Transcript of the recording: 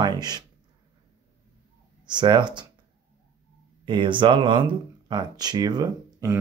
Certo? Exalando, ativa,